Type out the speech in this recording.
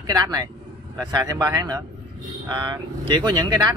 Cái đát này là xài thêm 3 tháng nữa. Chỉ có những cái đát.